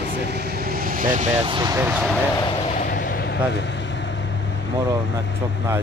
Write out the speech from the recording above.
Bembeyaz çiçekler içinde. Tabi mor olanlar çok nadir.